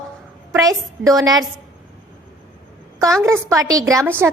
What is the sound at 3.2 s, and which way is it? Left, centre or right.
A woman's voice, centre.